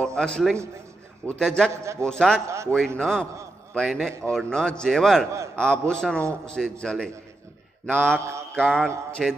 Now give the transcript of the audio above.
और अश्लील उत्तेजक पोशाक कोई न पहने और न जेवर आभूषणों से जले। नाक कान छेद।